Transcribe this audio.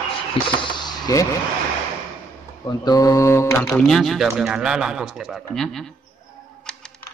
Oke. Untuk lampunya sudah menyala, lampu step up-nya.